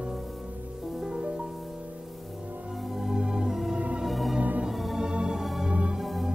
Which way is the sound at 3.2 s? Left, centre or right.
Right.